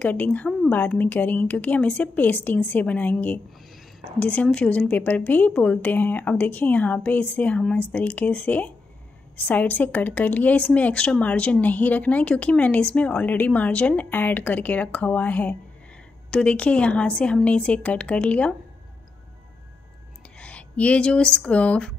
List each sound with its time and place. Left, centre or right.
0.0 s speech: left
16.3 s a woman's voice: centre
20.3 s speech: centre